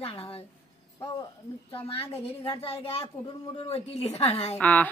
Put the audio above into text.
जाना है। चमा गधेरी घर चल गया, कुटुर मुटुर वती जाना है।